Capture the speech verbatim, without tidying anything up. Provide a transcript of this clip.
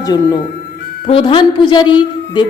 জন্য। প্রধান পূজারী দেব।